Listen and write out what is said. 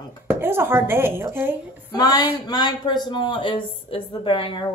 It was a hard day, okay? My personal is the Behringer.